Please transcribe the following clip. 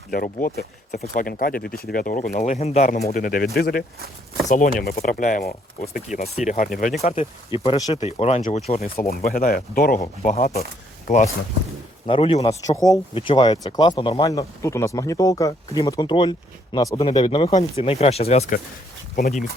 Для роботи. Це Volkswagen Caddy 2009 року на легендарному 1.9 дизелі. В салоні ми потрапляємо ось такі у нас сірі гарні дверні карти і перешитий оранжево-чорний салон. Виглядає дорого, багато, класно. На рулі у нас чохол, відчувається класно, нормально. Тут у нас магнітолка, клімат-контроль, у нас 1.9 на механіці, найкраща зв'язка по надійності.